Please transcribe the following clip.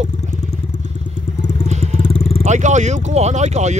I got you, go on, I got you.